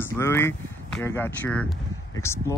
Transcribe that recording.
Is Louie. Here I got your Explorer.